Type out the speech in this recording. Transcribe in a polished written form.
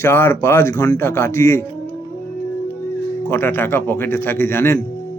4-5 ঘন্টা কাটিয়ে কটা টাকা পকেটে থাকে জানেন?